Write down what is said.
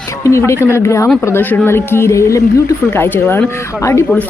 പിന്നെ ഇവിടെയൊക്കെ നല്ല ഗ്രാമപ്രദേശമാണ്, നല്ല കീര എല്ലാം ബ്യൂട്ടിഫുൾ കാഴ്ചകളാണ്. അടിപൊളി.